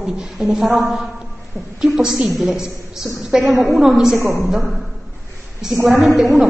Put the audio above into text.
E ne farò più possibile, speriamo uno ogni secondo, sicuramente uno.